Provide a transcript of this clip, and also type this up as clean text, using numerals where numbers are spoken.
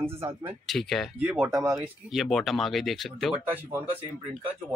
साथ में, ठीक है। ये बॉटम आ गई इसकी, ये बॉटम आ गई, देख सकते हो। दुपट्टा शिफॉन का सेम प्रिंट का जो।